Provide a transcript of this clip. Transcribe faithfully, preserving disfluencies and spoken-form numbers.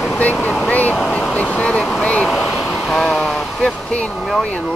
I think it made, they said it made uh, fifteen million.